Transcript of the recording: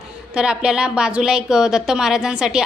तर आपल्याला बाजूला एक दत्त महाराजांसाठी.